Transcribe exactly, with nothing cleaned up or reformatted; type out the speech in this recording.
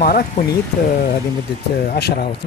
عمارات بنيت هذه مدة عشرة أو.